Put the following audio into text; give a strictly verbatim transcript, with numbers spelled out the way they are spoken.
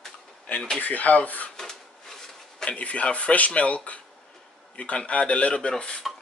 And if you have and if you have fresh milk, you can add a little bit of.